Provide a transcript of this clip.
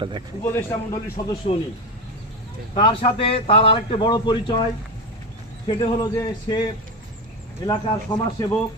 উপদেষ্টা মণ্ডলীর সদস্য উনি। তার সাথে তার আরেকটা বড় পরিচয়, সেটা হলো যে সে এলাকার সমাজসেবক।